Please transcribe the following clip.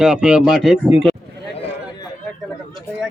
আপনারা মাঠে।